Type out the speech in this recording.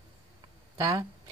Tá?